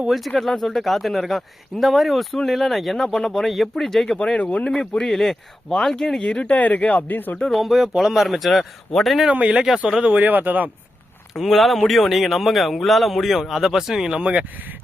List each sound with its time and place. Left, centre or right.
0.3 s speech: centre
4.2 s speech: centre; by 7.3 s left
7.3 s speech: centre
7.6 s speech: centre
9.3 s speech: right
10.1 s speech: right
11.3 s speech: centre
14.2 s speech: right